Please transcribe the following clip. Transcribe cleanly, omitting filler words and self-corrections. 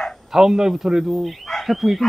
다음 날부터라도 태풍이